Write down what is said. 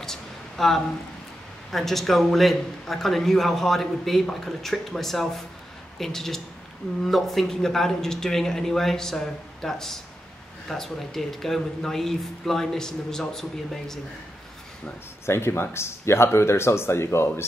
And just go all in. I kind of knew how hard it would be, but I kind of tricked myself into just not thinking about it and just doing it anyway. So that's what I did. Going with naive blindness, and the results will be amazing. Nice. Thank you, Max. You're happy with the results that you got, obviously.